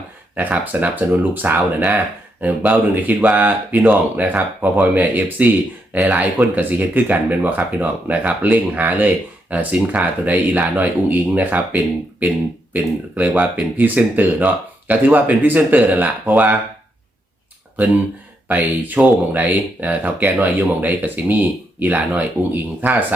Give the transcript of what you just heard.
นะครับสนับสนุนลูกสาวนะ บ่าวดุลก็คิดว่าพี่น้องนะครับพ่อพ่อแม่ FC หลายๆคนก็สิเฮ็ดคือกันแม่นบ่ครับพี่น้องนะครับเร่งหาเลยสินค้าตัวใดอีหลาน้อยอุ้งอิงนะครับเป็นเรียกว่าเป็นพรีเซนเตอร์เนาะก็ถือว่าเป็นพรีเซนเตอร์นั่นแหละเพราะว่า เพิ่นไปโชว์หม่องใดเฒ่าแก่น้อยอยู่หม่องใดก็สิมีอีหลาน้อยอุ้งอิงถ้า